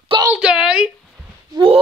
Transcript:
Goldie!